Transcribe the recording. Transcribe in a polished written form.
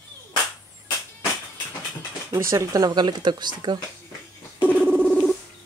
Μισό λεπτό να βγάλω και το ακουστικό.